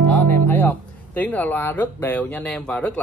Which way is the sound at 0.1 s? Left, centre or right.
Centre.